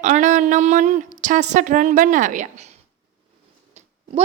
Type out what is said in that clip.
અણનમ 66 run બનાવ્યા.